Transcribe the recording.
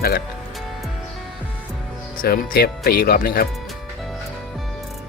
แล้วก็ เสริมเทปไปอีกรอบหนึงครับ